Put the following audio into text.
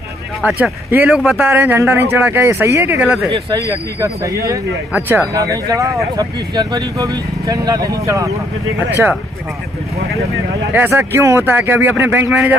अच्छा, ये लोग बता रहे हैं झंडा नहीं चढ़ा, क्या ये सही है कि गलत है? ये सही, हकीकत सही है। अच्छा, झंडा नहीं चढ़ा और 26 जनवरी को भी झंडा नहीं चढ़ा था। अच्छा, ऐसा क्यों होता है कि अभी अपने बैंक मैनेजर?